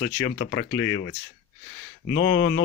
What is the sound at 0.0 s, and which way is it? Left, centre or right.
Speech, left.